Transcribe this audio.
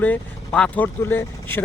পাথর তুলে সেটা।